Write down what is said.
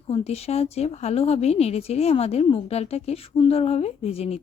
খুন্তির সাহায্যে ভালোভাবে নেড়েচেড়ে আমাদের মুগ ডালটাকে সুন্দরভাবে ভেজে নিতে।